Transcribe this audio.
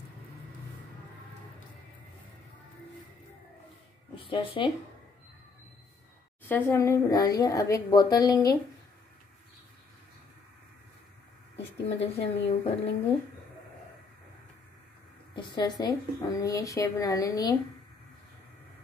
इस तरह से हमने बना लिया। अब एक बोतल लेंगे, इसकी मदद से हम यूँ कर लेंगे। इस तरह से हमने ये शेप बना लेनी है।